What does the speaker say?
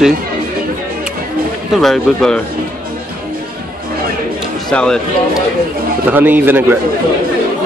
See? It's a very good burger. Salad with the honey vinaigrette.